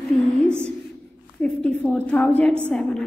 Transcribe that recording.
Rupees 54,700.